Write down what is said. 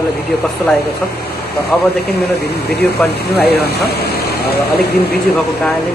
Video कस्तो लागेको छ। र अबदेखि मेरो भिडियो कन्टिन्यू आइरहन्छ। र अलिक दिन बिजी भएको कारणले।